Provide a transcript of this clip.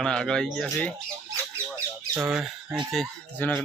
ઘણા આગળ આવી ગયા છે. તો હવે અહીંથી જુનાગઢ.